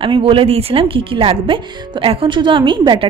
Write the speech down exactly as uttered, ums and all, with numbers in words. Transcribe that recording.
আমি বলে দিয়েছিলাম কি কি লাগবে। তো এখন শুধু আমি ব্যাটার।